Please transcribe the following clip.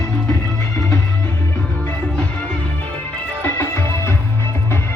(no speech)